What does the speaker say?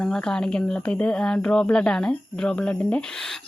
നിങ്ങളെ കാണിക്കുന്നില്ല. അപ്പോൾ ഇത് ഡ്രോ ബ്ലഡാണ്. ഡ്രോ ബ്ലഡിന്റെ.